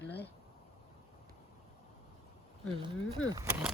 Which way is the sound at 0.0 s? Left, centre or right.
Left.